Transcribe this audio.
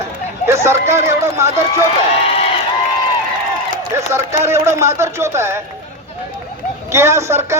हे सरकार एवढं मादरचोत आहे, हे सरकार एवढं मादरचोत आहे की या सरकार.